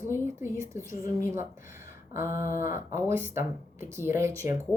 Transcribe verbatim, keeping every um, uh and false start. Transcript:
Їсти, їсти, зрозуміло. А, а ось там такі речі, як.